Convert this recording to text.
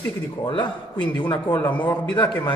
Stick di colla, quindi una colla morbida che